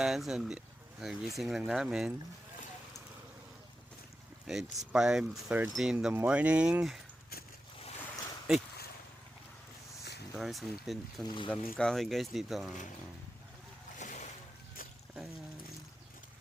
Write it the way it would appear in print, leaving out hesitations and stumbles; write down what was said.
So, kagising lang namin. It's 5:30 in the morning. Eh! Dito kami sa daming kahoy, guys, dito. Ayan.